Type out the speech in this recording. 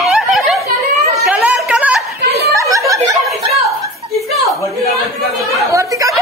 Colour colour. वरती का?